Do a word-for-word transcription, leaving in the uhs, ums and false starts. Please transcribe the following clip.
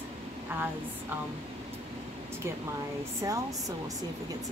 as um, to get my sales, so we'll see if it gets.